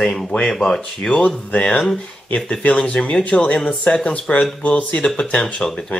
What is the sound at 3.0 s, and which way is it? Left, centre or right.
Speech, left.